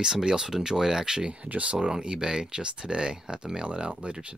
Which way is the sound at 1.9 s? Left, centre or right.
Centre.